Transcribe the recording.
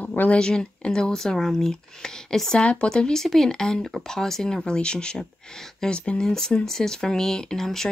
religion, and those around me. It's sad, but there needs to be an end or pause in a relationship. There's been instances for me, and I'm sure